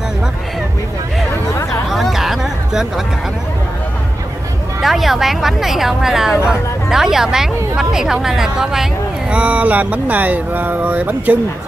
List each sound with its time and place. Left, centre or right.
1.9 s a sound: centre
4.8 s speech: centre
9.3 s speech: centre